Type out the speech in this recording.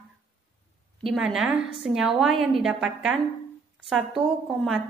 Di mana senyawa yang didapatkan 1,3